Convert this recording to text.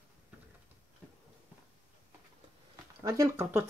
غادي نقبطوا.